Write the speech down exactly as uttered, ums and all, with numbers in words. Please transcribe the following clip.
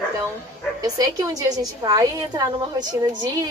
Então, eu sei que um dia a gente vai entrar numa rotina de